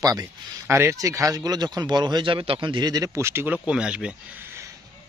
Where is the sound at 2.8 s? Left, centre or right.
Right.